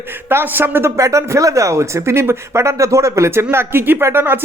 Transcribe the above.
তার সামনে তো প্যাটার্ন ফেলে দেওয়া হয়েছে, তিনি প্যাটার্নটা ধরে ফেলেছেন। না, কি কি প্যাটার্ন আছে?